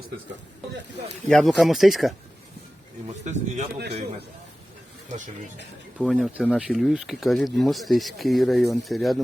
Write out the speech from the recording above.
Мостиська. Яблука Мостиська? І Мостиська, і яблука, і мед. Наші львівські. Поняв, це наші львівські, кажуть, Мостиський район. Це рядом.